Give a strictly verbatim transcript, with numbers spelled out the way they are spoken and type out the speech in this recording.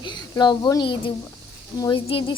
লবণ, ইয়ে দিব, মরিচ দিয়ে।